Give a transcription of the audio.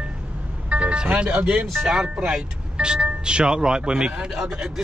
And again sharp right. Sharp right when we... And